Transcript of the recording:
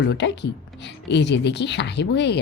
হলোটা কি? এ যে দেখি সাহেব হয়ে।